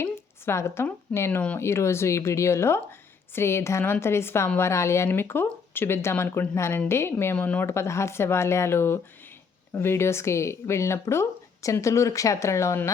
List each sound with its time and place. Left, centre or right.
0.0 s a sound: left
1.1 s speech: left
5.0 s speech: left
7.3 s speech: left
7.7 s speech: left